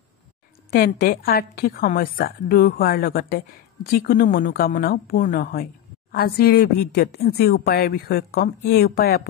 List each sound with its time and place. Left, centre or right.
0.7 s a woman's voice: left